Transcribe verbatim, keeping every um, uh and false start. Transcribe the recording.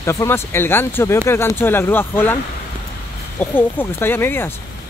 De todas formas, el gancho, veo que el gancho de la grúa Holland... Ojo, ojo, que está ya a medias.